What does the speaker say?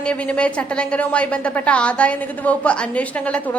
വിനിമയ ചട്ടലംഘനവുമായി ബന്ധപ്പെട്ട ആദായ നികുതി വകുപ്പ് അന്വേഷണങ്ങളുടെ.